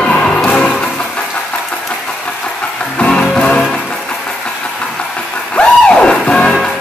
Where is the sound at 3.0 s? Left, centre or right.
Centre.